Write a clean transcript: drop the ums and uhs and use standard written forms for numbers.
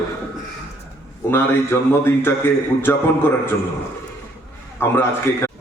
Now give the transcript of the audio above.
ওনার এই জন্মদিনটাকে উদযাপন করার জন্য আমরা আজকে এখানে।